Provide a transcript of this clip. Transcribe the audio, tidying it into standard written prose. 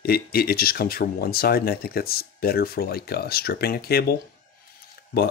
It just comes from one side, and I think that's better for like stripping a cable. But